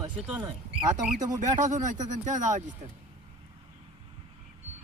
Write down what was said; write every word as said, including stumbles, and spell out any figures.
હશે તો નહીં. હા, તો હું તો હું બેઠો છું ને, તો તને ક્યાં જવા જઈશ તને?